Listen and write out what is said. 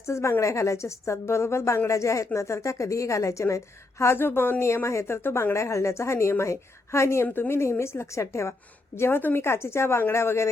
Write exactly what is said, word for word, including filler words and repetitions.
बांगड्या घालायच्या असतात. बरोबर बांगड्या ज्या आहेत ना, तर त्या कधीही घालायच्या नाहीत. हा जो नियम आहे तर तो बांगड्या घालण्याचा हा नियम आहे. हा नियम तुम्ही नेहमीच लक्षात ठेवा. जेव्हा तुम्ही काचेच्या बांगड्या वगैरे.